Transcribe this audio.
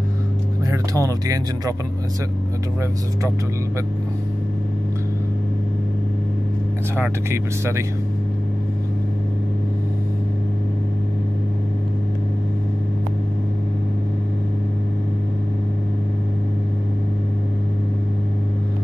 I hear the tone of the engine dropping. Is it? The revs have dropped a little bit. It's hard to keep it steady.